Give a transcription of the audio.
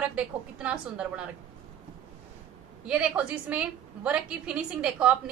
Work देखो कितना सुंदर बना रखा। ये देखो जी, इसमें वर्क की फिनिशिंग देखो आप।